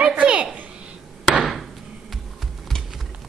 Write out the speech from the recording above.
Like it.